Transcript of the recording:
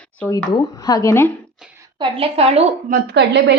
So ಇದು ಹಾಗೆಯೇ ಕಡಲೆಕಾಳು ಮತ್ತು ಕಡಲೆಬೇಳೆ.